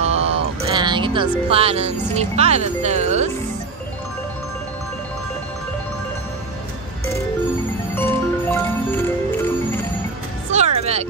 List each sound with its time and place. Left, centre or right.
0.0 s music: centre
1.5 s speech: centre
8.0 s music: centre
10.5 s music: right